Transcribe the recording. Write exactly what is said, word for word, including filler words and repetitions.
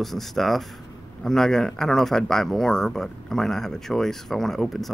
And stuff. I'm not gonna, I don't know if I'd buy more, but I might not have a choice if I wanna open something.